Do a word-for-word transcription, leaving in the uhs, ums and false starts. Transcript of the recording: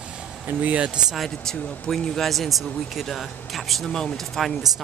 And we uh, decided to uh, bring you guys in so that we could uh, capture the moment of finding the snow.